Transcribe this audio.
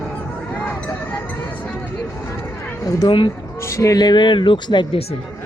একদম সে লেভেলের লুকস লাগতেছে।